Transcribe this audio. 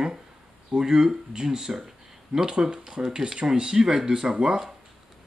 Au lieu d'une seule. Notre question ici va être de savoir